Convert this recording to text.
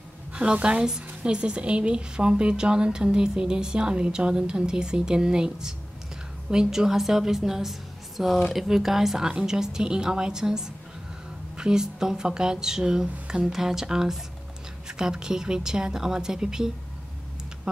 Hello guys, this is AB from BigJordan23.co and BigJordan23.net. We do wholesale business, so if you guys are interested in our items, please don't forget to contact us, Skype, Kik, WeChat, or WhatsApp.